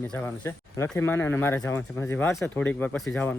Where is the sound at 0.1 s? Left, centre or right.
Centre.